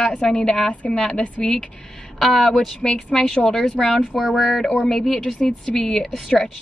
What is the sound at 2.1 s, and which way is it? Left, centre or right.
Speech, centre.